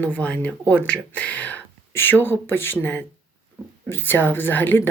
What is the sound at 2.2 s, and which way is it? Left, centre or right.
Speech, left.